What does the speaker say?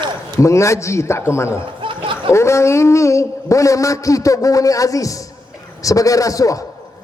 Mengaji tak ke mana. Orang ini boleh maki Tok Guru Nik Aziz sebagai rasuah.